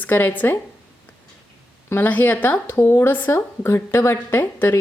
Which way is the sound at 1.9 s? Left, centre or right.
Left.